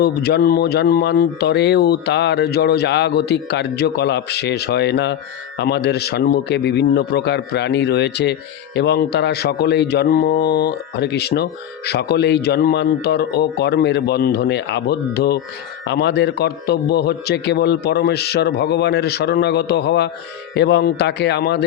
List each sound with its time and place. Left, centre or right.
0.0 s a man's voice: left